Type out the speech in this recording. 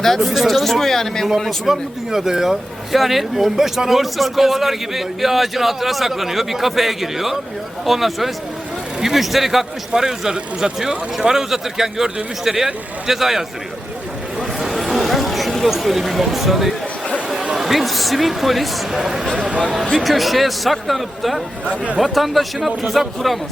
Adalet sistemi çalışmıyor yani memurların Uygulaması var mı dünyada ya? Yani 15 tane Avrupa hırsız kovalar gibi bir ağacın altına saklanıyor, bir kafeye giriyor. Ondan sonra bir müşteri kalkmış para uzatıyor. Para uzatırken gördüğü müşteriye ceza yazdırıyor. Ben şunu da söyleyeyim müsaade. Bir sivil polis bir köşeye saklanıp da vatandaşına tuzak kuramaz.